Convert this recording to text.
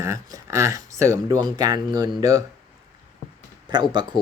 อ่ะ เสริมดวงการเงินเด้อ พระอุปคุ